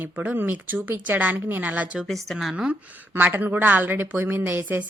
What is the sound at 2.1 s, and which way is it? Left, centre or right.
Speech, centre.